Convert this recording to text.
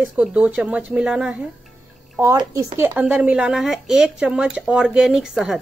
इसको 2 चम्मच मिलाना है और इसके अंदर मिलाना है 1 चम्मच ऑर्गेनिक शहद।